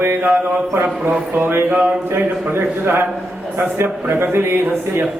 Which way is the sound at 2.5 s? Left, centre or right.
Right.